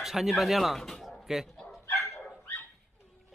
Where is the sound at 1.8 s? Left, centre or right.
Left.